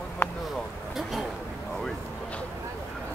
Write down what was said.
Au mois de novembre. Ah oui.